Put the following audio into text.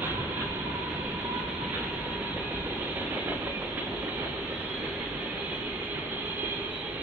(no speech)